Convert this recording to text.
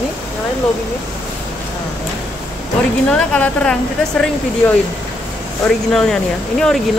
Ini nyalain lobbynya. Nah, ya. Originalnya kalah terang, kita sering videoin originalnya nih ya. Ini original.